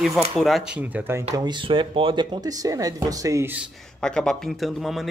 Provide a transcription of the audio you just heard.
evaporar a tinta, tá? Então isso pode acontecer, né? De vocês acabar pintando uma